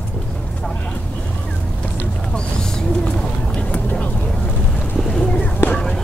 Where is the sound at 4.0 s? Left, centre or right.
Left.